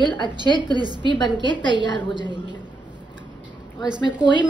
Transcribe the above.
अच्छे क्रिस्पी बनके तैयार हो जाएंगे। और इसमें कोई